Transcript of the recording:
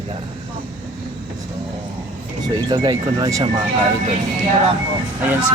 So iga-guide ko na lang siya, mga ka-idol. Ayan si